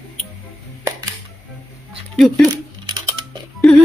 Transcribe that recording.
哟哟。